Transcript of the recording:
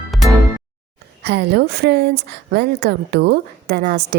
Hello friends, welcome to Dhana's.